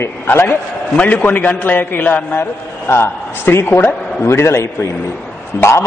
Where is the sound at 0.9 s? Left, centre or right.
Left.